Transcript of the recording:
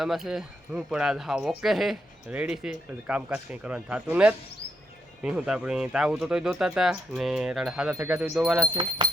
આમાં છે. હું પણ આજ હા ઓકે છે, રેડી છે. પછી કામકાજ કંઈ કરવાનું થતું નથી. હું તો આપણે તાવું તો તોય દોતા હતા ને રાણે હાદા થકા તોય દોવાના છે.